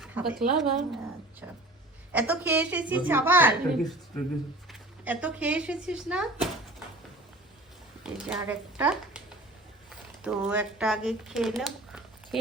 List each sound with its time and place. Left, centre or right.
0.0 s a woman's voice: centre
2.1 s a woman's voice: centre
8.0 s a woman's voice: centre
10.2 s speech: centre